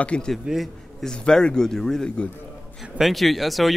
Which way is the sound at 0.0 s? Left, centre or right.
Left.